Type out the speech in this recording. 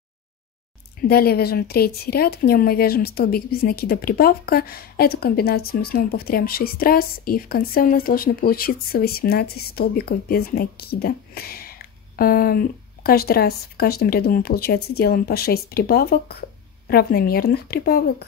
Далее вяжем третий ряд, в нем мы вяжем столбик без накида прибавка. Эту комбинацию мы снова повторяем 6 раз, и в конце у нас должно получиться 18 столбиков без накида. Каждый раз в каждом ряду мы, получается, делаем по 6 прибавок, равномерных прибавок.